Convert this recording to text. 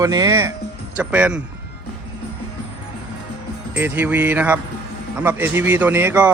ตัวนี้จะเป็น ATV นะครับสำหรับ ATV ตัวนี้ก็